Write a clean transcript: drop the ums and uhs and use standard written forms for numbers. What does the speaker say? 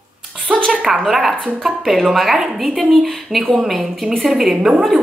Sto cercando, ragazzi, un cappello, magari ditemi nei commenti, mi servirebbe uno di